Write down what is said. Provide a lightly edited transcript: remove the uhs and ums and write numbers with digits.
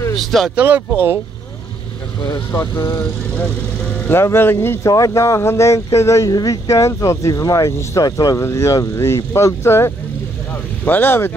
Starten lopen al. Even starten. Nou wil ik niet te hard na gaan denken deze weekend, want die van mij is niet starten lopen, die lopen die poten. Maar daar hebben we het.